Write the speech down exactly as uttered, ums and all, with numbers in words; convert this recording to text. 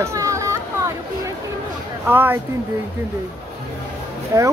Não é aleatório, o cliente que muda. Ah, entendi, entendi. É, eu